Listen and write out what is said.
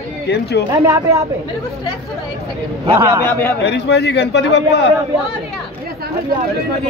केम छो? मैम यहाँ पे, यहाँ पे। मेरे को स्ट्रेस हो रहा है, एक सेकंड। यहाँ पे, यहाँ पे, यहाँ पे। करिश्मा जी, गणपति बाप्पा। करिश्मा जी।